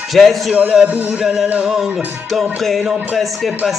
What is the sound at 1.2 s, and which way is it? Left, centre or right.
Music, centre.